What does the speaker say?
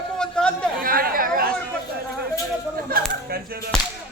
உன் தாத்தா.